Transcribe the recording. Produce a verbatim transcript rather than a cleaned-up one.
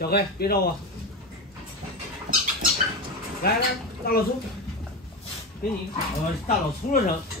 小黑，别找我。来来，大老粗，给你，呃，大老粗了成。